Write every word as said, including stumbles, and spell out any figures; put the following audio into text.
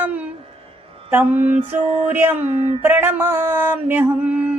तं सूर्यं प्रणमाम्यहम्.